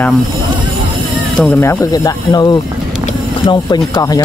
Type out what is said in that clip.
ធុងសម្រាមគឺគេដាក់នៅក្នុងពេញកោះអញ្ចឹង។